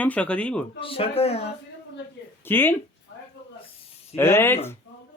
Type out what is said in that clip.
Şaka değil bu. Şaka ya. Kim? Evet. Siyah mı?